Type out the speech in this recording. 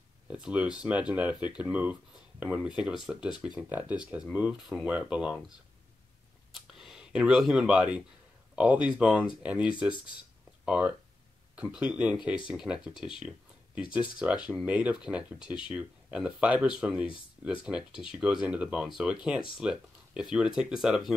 It's loose. Imagine that if it could move. And when we think of a slipped disc, we think that disc has moved from where it belongs. In a real human body, all these bones and these discs are completely encased in connective tissue. These discs are actually made of connective tissue, and the fibers from this connective tissue goes into the bone, so it can't slip. If you were to take this out of a human